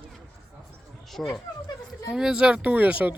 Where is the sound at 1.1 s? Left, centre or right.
Centre.